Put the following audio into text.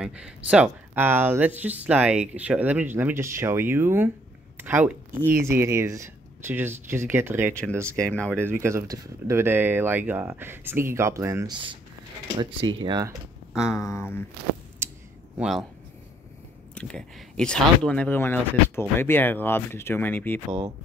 So, let's just like show. Let me just show you how easy it is to just get rich in this game nowadays because of the like sneaky goblins. Let's see here. Well, okay. It's hard when everyone else is poor. Maybe I robbed too many people.